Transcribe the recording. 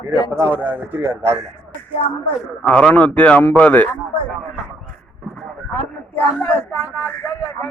அப்பதான் அவர் வச்சிருக்காரு காதுல. 650. 650. 650.